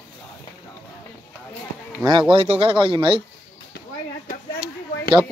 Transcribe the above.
Nè quay tôi cái coi gì Mỹ. Quay hả? Chụp lên chứ quay. Chụp.